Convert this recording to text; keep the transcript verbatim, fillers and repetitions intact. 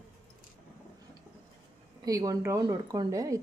ಈಗ ಒಂದು ರೌಂಡ್ ಹೊಡ್ಕೊಂಡೆ.